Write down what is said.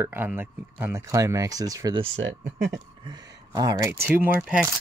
On the climaxes for this set. All right, two more packs.